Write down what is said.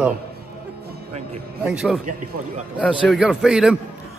Thank you. Thanks, love. So we've got to feed him.